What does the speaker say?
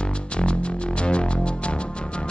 (no speech)